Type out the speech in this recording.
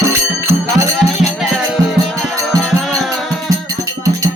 కాదు అని అంటారు.